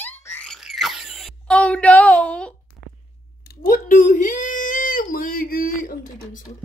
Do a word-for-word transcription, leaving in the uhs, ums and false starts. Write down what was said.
Oh no! What the hell, my god? I'm taking this one.